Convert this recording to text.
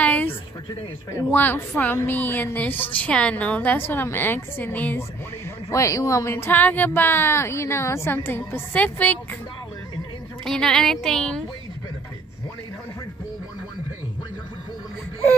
Guys want from me in this channel? That's what I'm asking, is what you want me to talk about, you know, something specific, you know, anything.